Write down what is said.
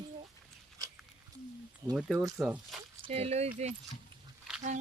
ঘুমাইতে পারছো? যে।